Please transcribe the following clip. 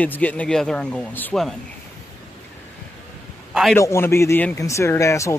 Kids getting together and going swimming. I don't want to be the inconsiderate asshole.